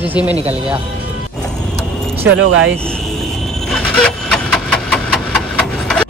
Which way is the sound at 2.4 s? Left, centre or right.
Right.